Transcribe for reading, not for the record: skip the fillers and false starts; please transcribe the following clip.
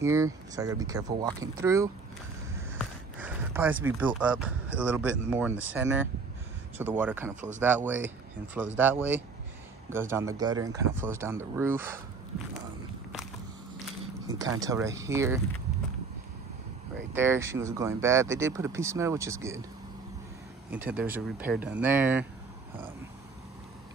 Here, so I gotta be careful walking through. Probably has to be built up a little bit more in the center, so the water kind of flows that way and flows that way, goes down the gutter and kind of flows down the roof. You can kind of tell right here, right there, shingles are going bad. They did put a piece of metal, which is good. You can tell there's a repair done there.